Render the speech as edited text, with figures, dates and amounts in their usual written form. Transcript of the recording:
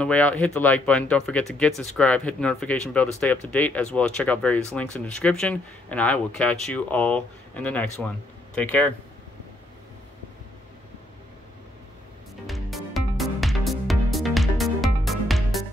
The way out, hit the like button. Don't forget to get subscribed, hit the notification bell to stay up to date, as well as check out various links in the description, and I will catch you all in the next one. Take care.